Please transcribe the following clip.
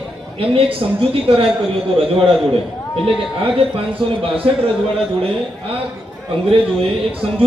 એમને એક સમજૂતી કરાર કર્યો હતો રજવાડા જોડે. એટલે કે આ જે 562 રજવાડા જોડે આ અંગ્રેજોએ એક સમજૂતી.